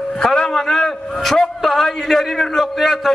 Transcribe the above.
Karaman'ı çok daha ileri bir noktaya taşıdı.